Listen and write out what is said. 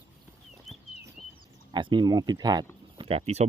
อาจมีหม่องผิดพลาดก็ติชม